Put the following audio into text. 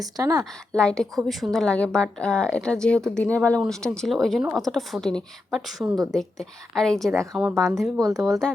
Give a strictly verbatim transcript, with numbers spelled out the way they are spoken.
না লাইটে খুবই সুন্দর লাগে, বাট এটা যেহেতু দিনের বেলা অনুষ্ঠান ছিল ওই জন্য অতটা ফোটেনি, বাট সুন্দর দেখতে। আর এই যে দেখো আমার বান্ধবী বলতে বলতে।